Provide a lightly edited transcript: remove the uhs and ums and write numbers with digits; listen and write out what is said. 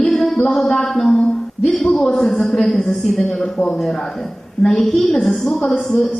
Благодатному відбулося закрите засідання Верховної Ради, на якій ми заслухали.